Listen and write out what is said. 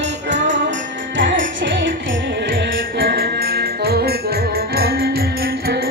কাছে থেকো ও গো বন্ধু।